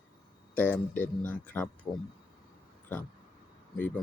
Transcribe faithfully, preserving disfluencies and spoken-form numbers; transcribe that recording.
แต้มเด่นนะครับผม ครับ มีประ